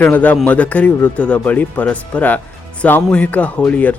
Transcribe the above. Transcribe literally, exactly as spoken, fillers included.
ಪಟ್ಟಣದ ಮದಕರಿ ವೃತ್ತದ ಬಳಿ ಪರಸ್ಪರ ಸಾಮೂಹಿಕ ಹೋಳಿ.